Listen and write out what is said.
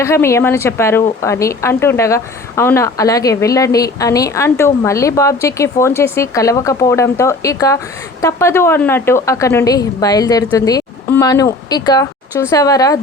విగ్రహం ఏమని చెప్పారు అని అంటుండగా, అవునా అలాగే వెళ్ళండి అని అంటూ మళ్ళీ బాబ్జీకి ఫోన్ చేసి కలవకపోవడంతో ఇక తప్పదు అన్నట్టు అక్కడ నుండి బయలుదేరుతుంది మను. ఇక చూసావారా?